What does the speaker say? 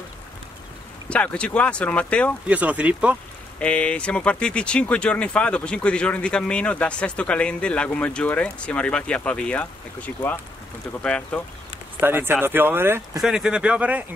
Ciao, eccoci qua, sono Matteo. Io sono Filippo. E siamo partiti 5 giorni fa, dopo 5 giorni di cammino, da Sesto Calende, Lago Maggiore. Siamo arrivati a Pavia, eccoci qua, il punto coperto. Sta iniziando a piovere. Sta iniziando a piovere.